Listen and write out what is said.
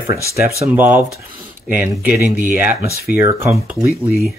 Different steps involved in getting the atmosphere completely